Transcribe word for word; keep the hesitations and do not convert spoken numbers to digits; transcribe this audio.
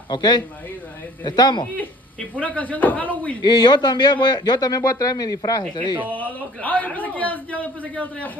¿Ok? ¿Estamos? Y pura canción de Halloween. Y yo también voy, yo también voy a traer mi disfraz ese día. Todo, claro. Ah, yo pensé que ya, yo pensé que ya lo traía.